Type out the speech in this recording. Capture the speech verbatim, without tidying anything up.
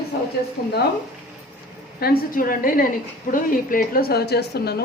Serve చేసుకుందాం. Friends, చూడండి, నేను ఇప్పుడు ఈ ప్లేట్లో సర్వ్ చేస్తున్నాను.